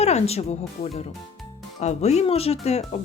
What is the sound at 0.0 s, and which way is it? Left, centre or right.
Speech, left.